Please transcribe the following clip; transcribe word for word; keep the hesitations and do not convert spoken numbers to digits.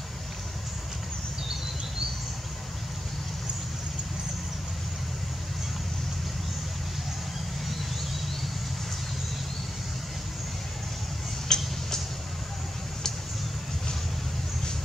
(no speech)